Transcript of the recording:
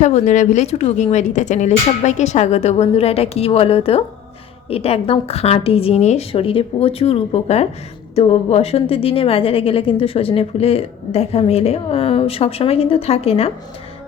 বন্ধুরা, village food cooking by Rita চ্যানেলে সবাইকে স্বাগত। বন্ধুরা, এটা কি বলো তো? এটা একদম খাঁটি জিনিস, শরীরে প্রচুর উপকার। তো বসন্তের দিনে বাজারে গেলে কিন্তু সজনে ফুলে দেখা মেলে, সব সময় কিন্তু থাকে না।